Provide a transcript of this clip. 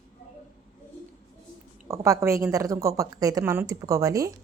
ఒక పక్క వేగిన తర్వాత ఇంకొక పక్కకి అయితే మనం తిప్పుకోవాలి.